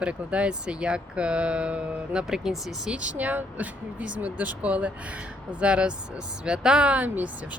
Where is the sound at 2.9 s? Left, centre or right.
Right.